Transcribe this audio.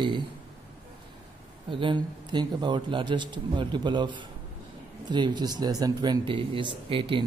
Again, think about largest multiple of 3 which is less than 20 is 18.